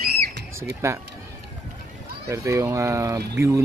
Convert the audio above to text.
Sa gitna. Pero ito yung view.